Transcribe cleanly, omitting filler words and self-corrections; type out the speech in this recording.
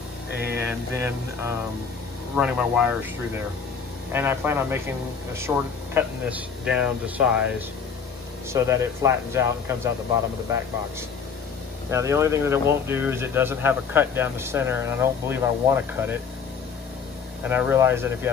And then running my wires through there. And I plan on making a short, cutting this down to size so that it flattens out and comes out the bottom of the backbox. Now the only thing that it won't do is it doesn't have a cut down the center, and I don't believe I want to cut it. And I realize that if you